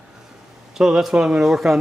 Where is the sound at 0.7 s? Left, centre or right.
Centre.